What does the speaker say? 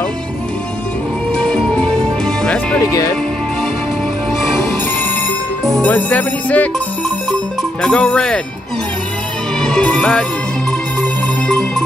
That's pretty good. 176. Now go red. Buttons.